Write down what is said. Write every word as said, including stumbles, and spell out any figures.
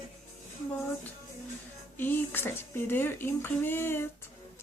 Вот. И, кстати, передаю им привет.